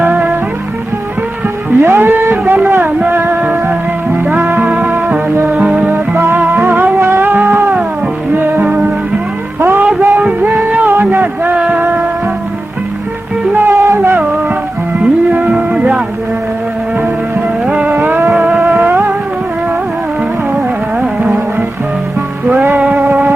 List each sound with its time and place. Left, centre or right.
1.8 s music: right
4.7 s music: right
6.6 s music: right
7.0 s music: right
7.3 s music: right
8.6 s music: right
9.6 s music: right
11.5 s music: centre
13.5 s music: right
13.7 s a sound: right
15.0 s music: centre
17.8 s music: right
18.8 s music: right
21.0 s music: centre